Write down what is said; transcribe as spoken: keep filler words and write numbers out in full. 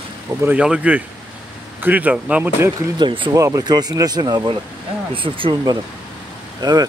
O buraya Yalıköy. Krida, namı diğer Krida Yusuf abi görsünler seni abi böyle. Yusufçuğum benim. Evet.